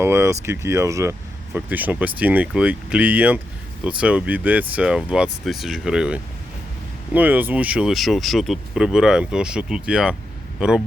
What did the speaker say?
Але оскільки я вже фактично постійний клієнт, то це обійдеться в 20 тисяч гривень. Ну і озвучили, що тут прибираємо, тому що тут я робив.